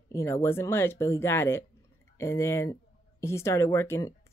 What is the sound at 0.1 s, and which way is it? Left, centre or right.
Speech, centre.